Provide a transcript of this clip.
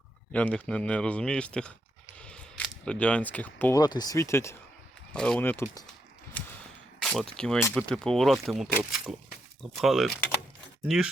Я в них не розумію з тих радянських. Повороти світять, але вони тут от такі мають бути повороти в мотоциклу. Запхали ніж.